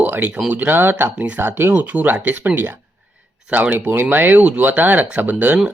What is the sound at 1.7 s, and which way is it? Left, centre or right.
Speech, right.